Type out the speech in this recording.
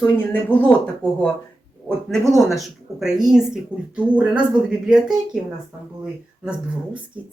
Не було такого, от не було нашої української культури. У нас були бібліотеки, у нас був русский.